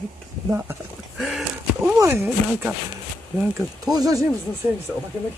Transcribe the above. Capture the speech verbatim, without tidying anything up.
な、お前なんかなんか登場人物のせいにしてお化けの。